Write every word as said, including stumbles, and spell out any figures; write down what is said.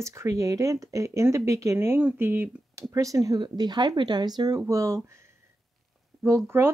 Is created in the beginning, the person who, the hybridizer, will will grow.